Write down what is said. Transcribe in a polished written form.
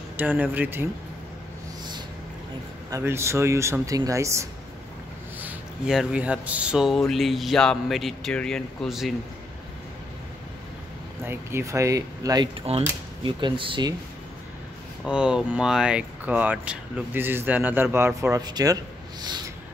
Done everything. I will show you something, guys. Here we have Solia Mediterranean cuisine. Like if I light on, you can see. Oh my god, look, this is the another bar for upstairs.